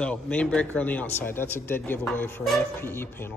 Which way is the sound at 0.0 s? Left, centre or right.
Centre.